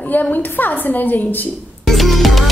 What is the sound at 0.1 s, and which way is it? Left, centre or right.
A woman's voice, left.